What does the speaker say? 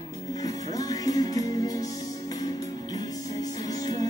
Frágil que es, dulce y sensual.